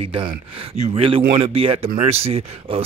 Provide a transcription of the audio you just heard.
Done. You really want to be at the mercy of